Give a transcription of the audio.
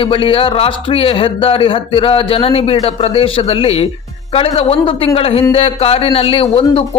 ಬಳಿಯ ರಾಷ್ಟ್ರೀಯ ಹೆದ್ದಾರಿ ಹತ್ತಿರ ಜನನಿಬಿಡ ಪ್ರದೇಶದಲ್ಲಿ ಕಳೆದ ಒಂದು ತಿಂಗಳ ಹಿಂದೆ ಕಾರಿನಲ್ಲಿ 1.